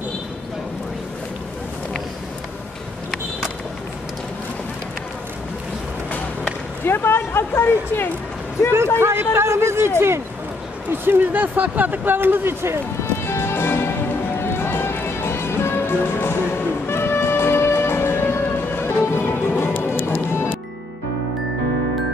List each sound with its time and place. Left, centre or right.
6.8 s speech: left
8.7 s speech: right
10.9 s speech: right
13.2 s music: left